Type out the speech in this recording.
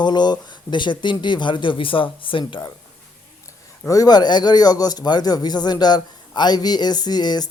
হলো দেশের তিনটি ভারতীয় ভিসা সেন্টার। রবিবার 11ই আগস্ট ভারতীয় ভিসা সেন্টার IVSCS।